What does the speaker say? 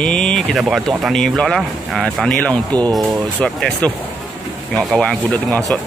Ni kita beratur tani pula lah. Tani lah untuk swab test tu. Tengok kawan aku duduk tengah swab.